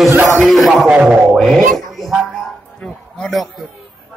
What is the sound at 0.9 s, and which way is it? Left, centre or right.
Speech, centre.